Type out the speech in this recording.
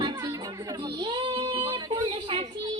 দিয়ে ফুল সাঁচি।